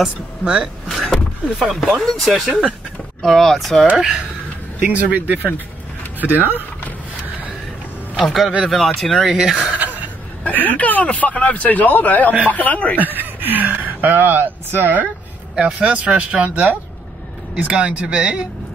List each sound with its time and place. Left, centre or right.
1.6 s speech: centre
4.8 s speech: right
8.2 s speech: centre
9.3 s speech: centre
9.7 s chuckle: right
10.4 s speech: left
13.0 s speech: right
15.5 s speech: right
16.4 s speech: right